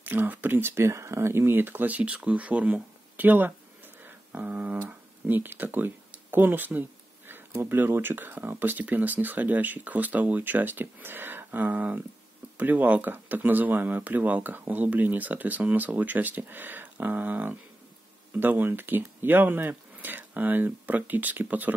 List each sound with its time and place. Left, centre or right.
0.0 s speech: right